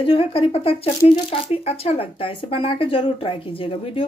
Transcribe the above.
जो है करी पत्ता की चटनी जो काफ़ी अच्छा लगता है, इसे बना के जरूर ट्राई कीजिएगा। वीडियो।